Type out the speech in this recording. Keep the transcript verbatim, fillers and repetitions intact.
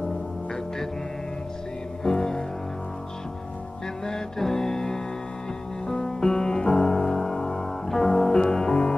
That didn't see much in their day.